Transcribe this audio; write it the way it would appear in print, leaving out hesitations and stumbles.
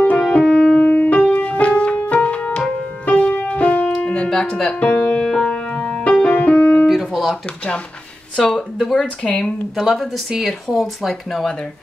And then back to that beautiful octave jump. So the words came, the love of the sea, it holds like no other.